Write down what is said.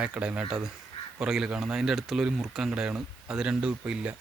കടയാണ് കേട്ടോ അത് പുറകിൽ കാണുന്നത്. അതിന്റെ അടുത്തുള്ളൊരു മുറുക്കാൻ കടയാണ്. അത് രണ്ടും ഇപ്പോൾ ഇല്ല.